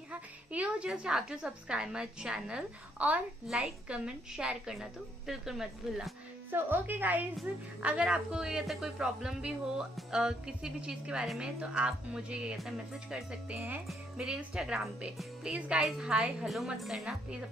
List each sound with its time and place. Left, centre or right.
0.1 s a woman's voice: right
0.8 s speech: centre
6.5 s a woman's voice: right
7.8 s a woman's voice: right
12.5 s speech: centre
13.1 s a woman's voice: centre
16.3 s speech: centre